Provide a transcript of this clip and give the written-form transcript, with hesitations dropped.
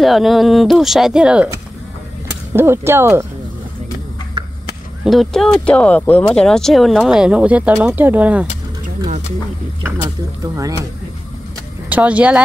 Giờ nó đu sai thế rồi, đu châu, đu châu châu của mới cho nó trêu nóng này, nó có thể tao nóng cho được nè. Cho nó tôi hỏi này. Cho dễ lại.